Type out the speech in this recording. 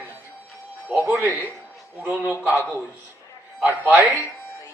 বগলে পুরনো কাগজ আর পায়ে।